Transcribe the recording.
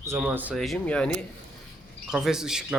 Zaman sayacım, yani kafes ışıklar.